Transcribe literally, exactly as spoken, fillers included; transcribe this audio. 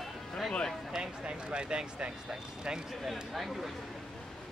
Thanks thanks bye, thanks thanks thanks thanks thanks. Thank you.